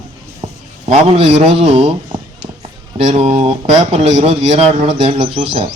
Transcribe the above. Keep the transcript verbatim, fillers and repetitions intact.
మామూలుగా ఈరోజు నేను పేపర్లో ఈరోజు ఈనాడులోనే దేంట్లో చూసా.